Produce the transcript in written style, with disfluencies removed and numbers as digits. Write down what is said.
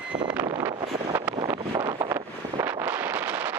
(no speech)